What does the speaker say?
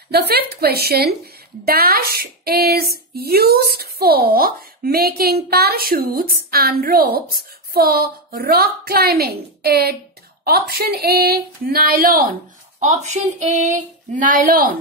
The fifth question, dash is used for making parachutes and ropes for rock climbing. It option A, nylon. Option A, nylon.